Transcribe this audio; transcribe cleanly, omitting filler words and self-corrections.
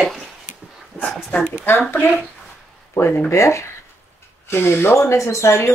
Es bastante amplio, pueden ver, tiene lo necesario.